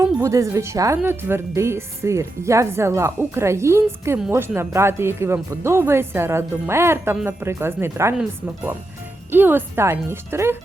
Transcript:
Буде, звичайно, твердий сир. Я взяла український, можна брати, який вам подобається, Радомер, там, наприклад, з нейтральним смаком. І останній штрих.